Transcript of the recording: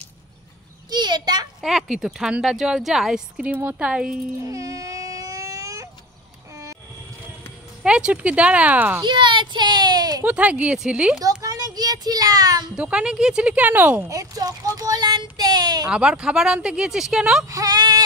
কি এটা? একই তো ঠান্ডা জল, যা আইসক্রিমও তাই। এই ছুটকি দাঁড়া, কি হয়েছে? কোথায় গিয়েছিলি? দোকানে গিয়েছিলাম। দোকানে গিয়েছিলি কেন? এই চকোবল আনতে। আবার খাবার আনতে গিয়েছিস কেন? হ্যাঁ।